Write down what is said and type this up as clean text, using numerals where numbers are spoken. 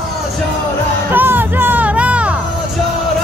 꺼져라!